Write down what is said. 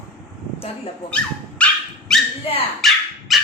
തരില്ല, പോ. ഇല്ല.